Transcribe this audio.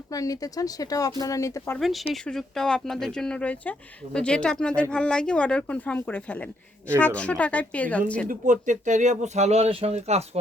আপনারা নিতে চান সেটাও আপনারা নিতে পারবেন, সেই সুযোগটাও আপনাদের জন্য রয়েছে। তো যেটা আপনাদের ভালো লাগে অর্ডার কনফার্ম করে ফেলেন। 700 টাকায় পেয়ে যাচ্ছেন। কিন্তু প্রত্যেকটারই আপু সালোয়ারের সঙ্গে কাজ।